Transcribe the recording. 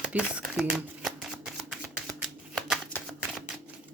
Піски.